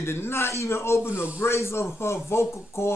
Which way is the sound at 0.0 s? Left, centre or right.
Left.